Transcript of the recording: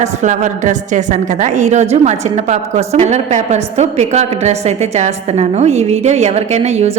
Flower dress చేశాను కదా. ఈ రోజు మా చిన్న పాప కోసం కలర్ పేపర్స్ తో పికాక్ డ్రెస్ అయితే చేస్తున్నాను. ఈ వీడియో ఎవరికైనా యూజ్